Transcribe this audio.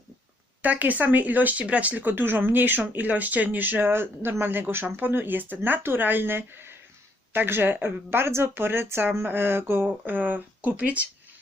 Takiej samej ilości brać, tylko dużo mniejszą ilość niż normalnego szamponu. Jest naturalny, także bardzo polecam go kupić.